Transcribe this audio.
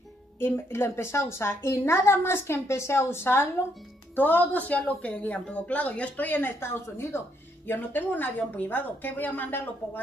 Y lo empecé a usar. Y nada más que empecé a usarlo, todos ya lo querían. Pero claro, yo estoy en Estados Unidos. Yo no tengo un avión privado. ¿Qué voy a mandarlo por